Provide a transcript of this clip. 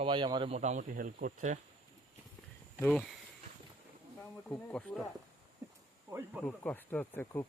সবাই আমার মোটামুটি হেল্প করছে। তো খুব কষ্ট, খুব কষ্ট হচ্ছে, খুব।